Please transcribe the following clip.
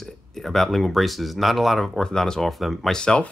About lingual braces, not a lot of orthodontists offer them. Myself,